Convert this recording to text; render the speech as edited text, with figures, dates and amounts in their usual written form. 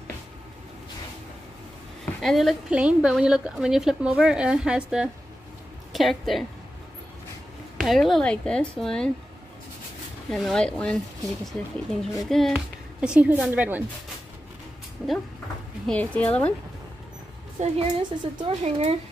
And they look plain, but when you flip them over, it has the character. I really like this one. And the white one. As you can see, the feet thing's really good. Let's see who's on the red one. There we go. Here's the yellow one. So here it is. It's a door hanger.